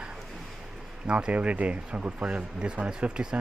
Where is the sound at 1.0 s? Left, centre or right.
Right.